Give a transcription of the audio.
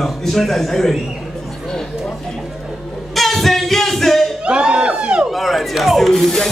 Instrumentalists, are you ready? Eze. God bless you. All right, you are still.